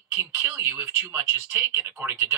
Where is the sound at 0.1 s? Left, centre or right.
Right.